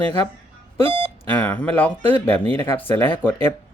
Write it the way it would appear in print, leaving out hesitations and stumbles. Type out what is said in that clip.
นะครับปึ๊บให้มันร้องตืดแบบนี้นะครับ เสร็จแล้วให้กด F